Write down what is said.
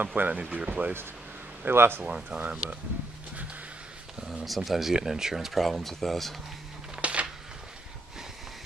Some point that needs to be replaced. They last a long time, but sometimes you get insurance problems with those.